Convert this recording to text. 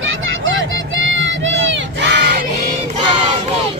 Jai Bhim.